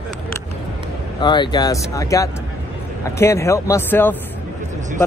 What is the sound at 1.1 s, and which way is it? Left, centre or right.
Speech, centre.